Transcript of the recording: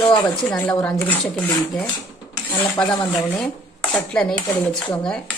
ஸ்லோவாக வச்சு நல்லா ஒரு 5 நிமிஷம் கிண்டிக்கிங்க. நல்லா பதம் வந்தவுடனே தட்டில் நெய் தடவி வச்சுக்கோங்க.